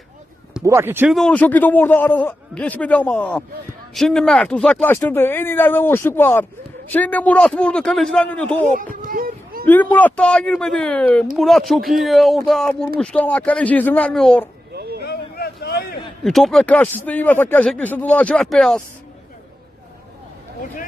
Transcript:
Burak içeri doğru çok iyi top orada ara geçmedi ama. Şimdi Mert uzaklaştırdı. En ileride boşluk var. Şimdi Murat vurdu, kaleciden dönüyor top. Bir Murat daha girmedi. Murat çok iyi orada vurmuştu ama kaleci izin vermiyor. Ütopya karşısında iyi bir atak gerçekleştirdi lacivert beyaz.